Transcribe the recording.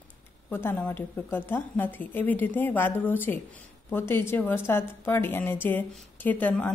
પોતાના માટે ઉપયોગ કરતા નથી. એવી રીતે વાદળો છે, પોતે જ વરસાદ પાડી અને જે ખેતરમાં.